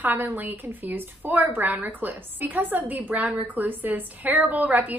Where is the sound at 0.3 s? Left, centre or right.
Right.